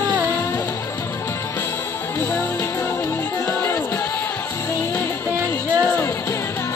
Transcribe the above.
You go, you go, you go. Playing the banjo.